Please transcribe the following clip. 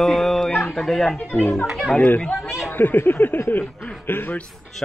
In Cagayan. Sige. Balik mi. Reverse.